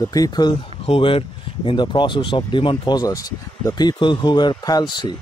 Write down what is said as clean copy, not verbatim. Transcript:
The people who were in the process of demon possessed, the people who were palsy.